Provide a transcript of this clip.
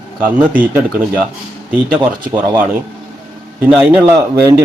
കന്ന് തീറ്റ എടുക്കണില്ല, തീറ്റ കുറച്ച് കുറവാണ്. പിന്നെ അതിനുള്ള വേണ്ടി.